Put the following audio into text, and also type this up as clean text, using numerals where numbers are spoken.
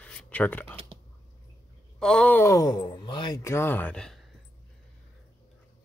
Check it out. Oh my god.